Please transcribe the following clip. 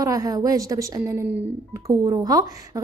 راها واجدة باش اننا نكوروها.